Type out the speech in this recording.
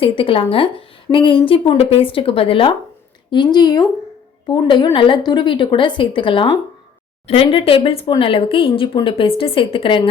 சேர்த்துக்கலாங்க. நீங்கள் இஞ்சி பூண்டு பேஸ்ட்டுக்கு பதிலாக இஞ்சியும் பூண்டையும் நல்லா துருவிட்டு கூட சேர்த்துக்கலாம். 2 டேபிள் ஸ்பூன் அளவுக்கு இஞ்சி பூண்டு பேஸ்ட்டு சேர்த்துக்கிறேங்க.